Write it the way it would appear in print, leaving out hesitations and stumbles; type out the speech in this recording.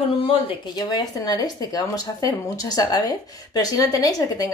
Con un molde, que yo voy a estrenar este, que vamos a hacer muchas a la vez, pero si no tenéis el que tengáis.